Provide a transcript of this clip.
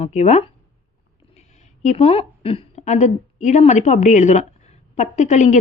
ஓகேவா? இப்போ அந்த இடம் மதிப்பு அப்படியே எழுதுகிறோம். பத்துக்கள் இங்கே.